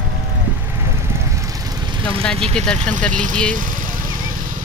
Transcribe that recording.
यमुना जी के दर्शन कर लीजिए।